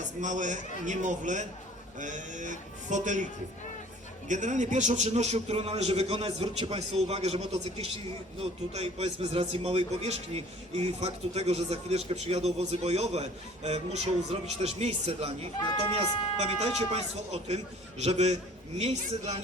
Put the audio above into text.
Małe niemowlę w foteliku. Generalnie pierwszą czynnością, którą należy wykonać, zwróćcie Państwo uwagę, że motocykliści, no tutaj powiedzmy z racji małej powierzchni i faktu tego, że za chwileczkę przyjadą wozy bojowe, muszą zrobić też miejsce dla nich. Natomiast pamiętajcie Państwo o tym, żeby miejsce dla